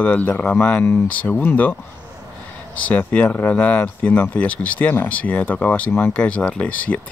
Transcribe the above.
Del Abderramán II se hacía regalar 100 doncellas cristianas y le tocaba a Simancas darle 7.